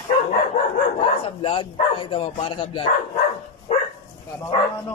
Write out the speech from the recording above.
Para sa vlog. Pakita mo, para sa vlog. Baka ano.